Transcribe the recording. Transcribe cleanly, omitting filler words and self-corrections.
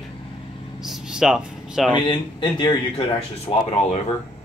stuff. So I mean, in theory, you could actually swap it all over.